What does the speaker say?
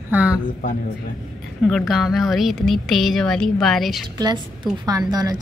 हाँ। पानी उड़ रहा है। गुड़गांव में हो रही इतनी तेज वाली बारिश प्लस तूफान दोनों।